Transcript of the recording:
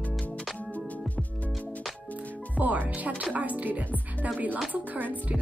4. Chat to our students. There'll be lots of current students.